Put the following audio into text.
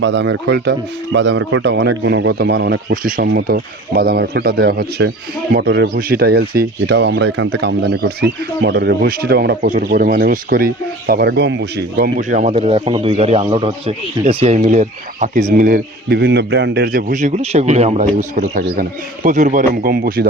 বাদামের খোলটা অনেক গুণগত মান, অনেক পুষ্টিসম্মত বাদামের খোলটা দেওয়া হচ্ছে। মটরের ভুসিটা এলসি, এটাও আমরা এখান থেকে আমদানি করছি। মটরের ভুসিটাও আমরা প্রচুর পরিমাণে ইউজ করি। তারপরে গম ভুসি আমাদের এখনও 2 গাড়ি আনলোড হচ্ছে। এসিআই মিলের, আকিজ মিলের বিভিন্ন ব্র্যান্ডের যে ভুসিগুলো সেগুলো আমরা ইউজ করে থাকি। এখানে প্রচুর পরিমাণে গম ভুসি।